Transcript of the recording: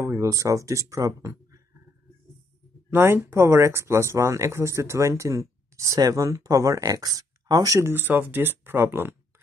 We will solve this problem. 9 power x plus 1 equals to 27 power x. How should we solve this problem?